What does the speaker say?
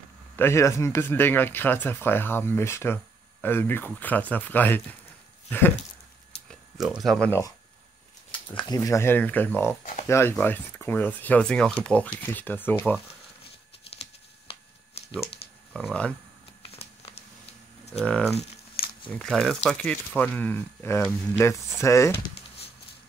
Da ich hier das ein bisschen länger kratzerfrei haben möchte. Also mikrokratzerfrei. So, was haben wir noch? Das klebe ich nachher nämlich gleich mal auf. Ja, ich weiß, sieht komisch aus. Ich habe das Ding auch Gebrauch gekriegt, das Sofa. So, fangen wir an. Ein kleines Paket von Let's Sell.